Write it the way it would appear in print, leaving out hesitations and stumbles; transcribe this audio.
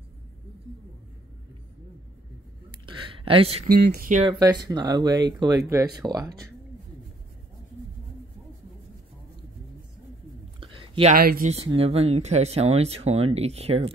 As you can hear, that's not like this watch. Yeah, I just live because I was going to hear.